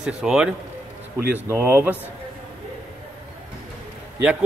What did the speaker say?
Acessório, as polias novas. E a